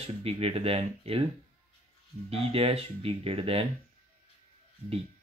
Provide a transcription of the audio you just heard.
Should be greater than L, D dash should be greater than D.